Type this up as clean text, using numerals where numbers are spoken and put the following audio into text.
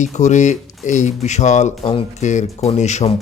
কি করে এই বিশাল অঙ্কের খনি সম্পদ।